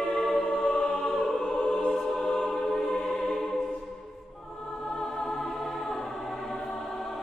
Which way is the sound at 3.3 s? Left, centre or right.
Left.